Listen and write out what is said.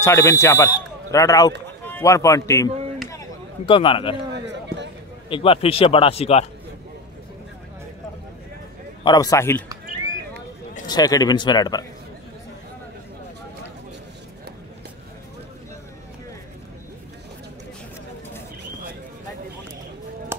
अच्छा डिफेंस यहाँ पर, raider out, 1 point team Ganganagar. एक बार फिर से बड़ा शिकार और अब साहिल 6 के डिफेंस में रेड पर।